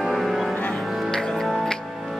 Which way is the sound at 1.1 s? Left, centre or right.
Centre.